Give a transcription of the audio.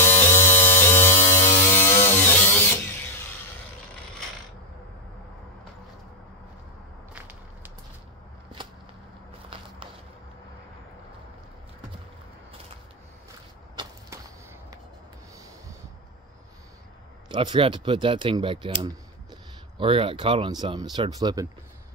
I forgot to put that thing back down. Or I got caught on something. It started flipping.